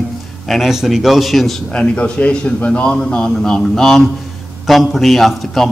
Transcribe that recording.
And as the negotiations went on and on and on and on, company after company.